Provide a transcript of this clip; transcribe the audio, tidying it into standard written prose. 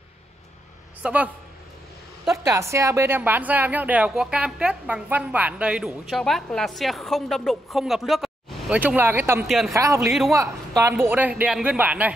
Dạ vâng. Tất cả xe bên em bán ra nhá, đều có cam kết bằng văn bản đầy đủ cho bác là xe không đâm đụng, không ngập nước. Nói chung là cái tầm tiền khá hợp lý đúng không ạ? Toàn bộ đây, đèn nguyên bản này.